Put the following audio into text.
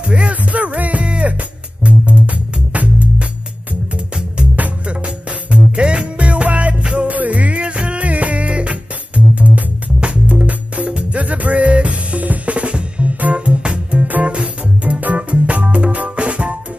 History can be wiped so easily to the bridge.